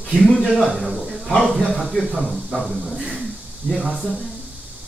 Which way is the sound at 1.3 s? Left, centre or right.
Centre.